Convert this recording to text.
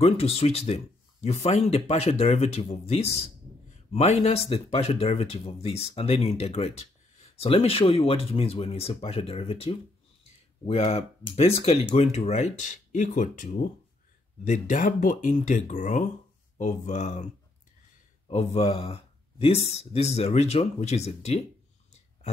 Going to switch them. You find the partial derivative of this minus the partial derivative of this, and then you integrate. So let me show you what it means when we say partial derivative. We are basically going to write equal to the double integral of this. This is a region, which is a D.